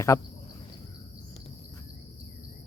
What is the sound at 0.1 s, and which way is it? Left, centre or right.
Speech, centre.